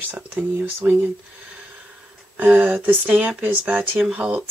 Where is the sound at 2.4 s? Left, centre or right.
Right.